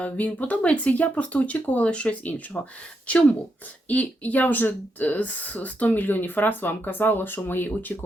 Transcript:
Він подобається, я просто очікувала щось іншого. Чому? І я вже 100 мільйонів раз вам казала, що мої очікування.